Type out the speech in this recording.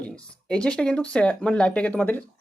জিনিস। এই জিনিসটা কিন্তু মানে লাইফটাকে তোমাদের।